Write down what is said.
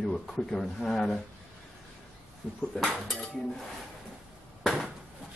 Into it quicker and harder. We'll put that one back in.